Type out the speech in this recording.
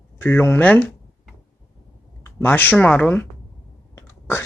블록맨, 마슈마론,